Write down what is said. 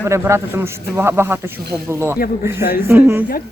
Перебирати, тому що це багато чого було. Я вибачаюся, як